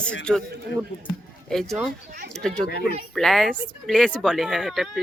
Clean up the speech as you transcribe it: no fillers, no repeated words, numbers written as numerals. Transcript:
যোধপুর, এই যে এটা যোধপুর প্লেস বলে, হ্যাঁ এটা।